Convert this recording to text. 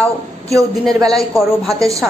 কেউ দিনের বেলায় করো, ভাতের।